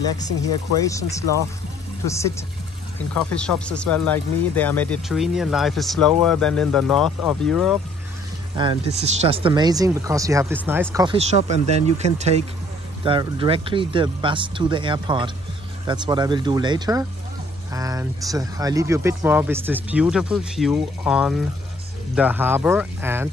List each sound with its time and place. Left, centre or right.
0.8 s speech: centre
8.5 s speech: centre